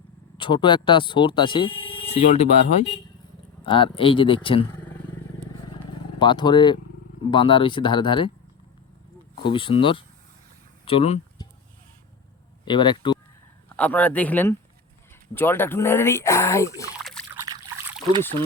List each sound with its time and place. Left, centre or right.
0.3 s speech: centre
5.7 s vehicle: centre
7.3 s speech: centre
9.4 s speech: centre
10.8 s a sound: left
12.6 s speech: centre
13.7 s speech: centre
17.0 s trickle: centre
17.5 s trickle: centre